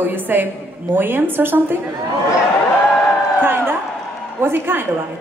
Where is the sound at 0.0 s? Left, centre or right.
Right.